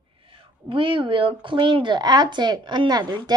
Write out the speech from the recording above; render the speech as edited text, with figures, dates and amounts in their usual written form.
We will clean the attic another day.